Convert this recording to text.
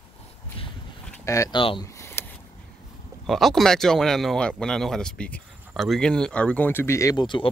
At I'll come back to y'all when I know how to speak. Are we going to be able to